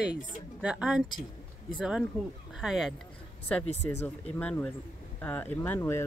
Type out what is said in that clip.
The auntie is the one who hired services of Emmanuel.